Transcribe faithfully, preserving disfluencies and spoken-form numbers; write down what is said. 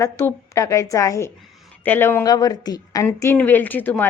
तूप टाकायचं आहे त्या लवंगावरती आणि तीन वेलची तुम्हाला.